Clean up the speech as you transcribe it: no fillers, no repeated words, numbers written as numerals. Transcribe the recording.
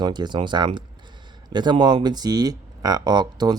27 23 หรือถ้ามองเป็นสีออกโทน